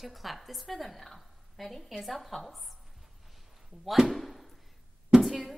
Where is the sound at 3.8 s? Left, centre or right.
Centre.